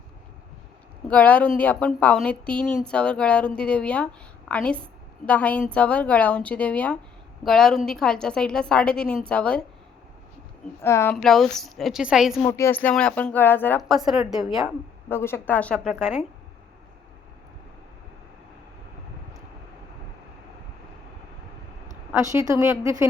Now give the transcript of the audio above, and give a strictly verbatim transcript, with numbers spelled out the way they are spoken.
गळा रुंदी आपण पावणे तीन इंचावर गळा रुंदी देऊया आणि दहा इंचावर गळा उंची देऊया. गळा रुंदी खालच्या साईडला साडेतीन इंचावर. ब्लाऊजची साईज मोठी असल्यामुळे आपण गळा जरा पसरट देऊया. बघू शकता अशा प्रकारे. अशी तुम्ही अगदी फिन.